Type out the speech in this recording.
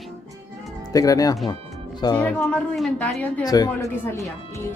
Te craneas más. O sea, Sí, era como más rudimentario, antes era como lo que salía. Y